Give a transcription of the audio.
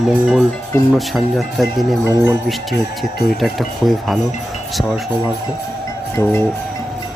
মঙ্গল পূর্ণ স্নানযাত্রার দিনে মঙ্গল বৃষ্টি হচ্ছে, তো এটা একটা খুবই ভালো সবার সৌভাগ্য। তো।